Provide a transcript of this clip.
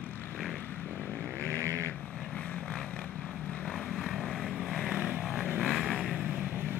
(no speech)